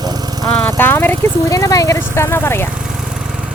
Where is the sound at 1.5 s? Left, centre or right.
Left.